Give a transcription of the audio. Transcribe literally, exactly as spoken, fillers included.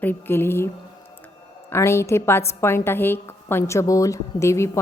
Trip केली ही. आणि इथे पाच पॉईंट आहे, एक पंचबोल, देवी पॉईंट.